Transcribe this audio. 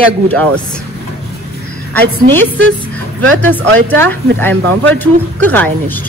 Gut aus. Als nächstes wird das Euter mit einem Baumwolltuch gereinigt.